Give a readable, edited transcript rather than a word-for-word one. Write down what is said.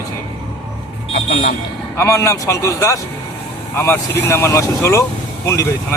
আপনার নাম? আমার নাম সন্তোষ দাস, আমার সিভিক নাম্বার 916, পুন্ডিবাড়ি থানা।